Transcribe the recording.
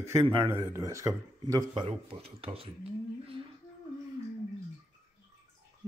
Film her nede, du. Jeg skal løfte bare opp og så ta sånn.